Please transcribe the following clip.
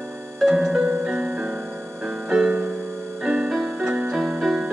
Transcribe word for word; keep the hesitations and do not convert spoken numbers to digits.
(no speech)